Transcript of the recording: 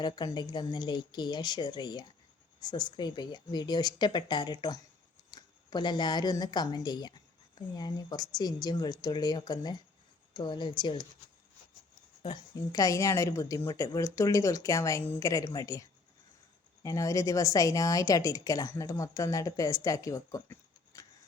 ഉണ്ടെങ്കിൽ ഒന്ന് ലൈക്ക് ചെയ്യുക, ഷെയർ ചെയ്യുക, സബ്സ്ക്രൈബ് ചെയ്യുക. വീഡിയോ ഇഷ്ടപ്പെട്ടാൽ കേട്ടോ. അതുപോലെ എല്ലാവരും ഒന്ന് കമൻറ്റ് ചെയ്യുക. അപ്പം ഞാൻ കുറച്ച് ഇഞ്ചിയും വെളുത്തുള്ളിയും ഒക്കെ ഒന്ന് തോലൊളിച്ച്, എനിക്ക് അതിനാണൊരു ബുദ്ധിമുട്ട്. വെളുത്തുള്ളി തൊലിക്കാൻ ഭയങ്കര ഒരു മടിയാണ്. ഞാൻ ഒരു ദിവസം അതിനായിട്ടായിട്ട് ഇരിക്കലാണ്. എന്നിട്ട് മൊത്തം നന്നായിട്ട് പേസ്റ്റാക്കി വെക്കും.